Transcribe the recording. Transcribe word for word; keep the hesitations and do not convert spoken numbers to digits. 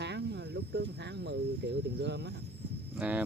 Tháng lúc trước tháng mười triệu tiền gom á. À.